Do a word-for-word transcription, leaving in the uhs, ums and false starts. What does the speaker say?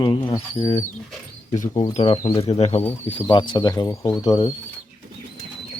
আজকে কিছু কবুতর আপনাদেরকে দেখাবো, কিছু বাচ্চা দেখাবো কবুতরের।